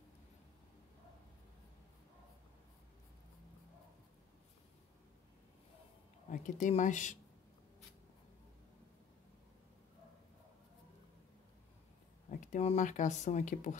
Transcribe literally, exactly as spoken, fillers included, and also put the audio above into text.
Aqui tem mais... Aqui tem uma marcação aqui por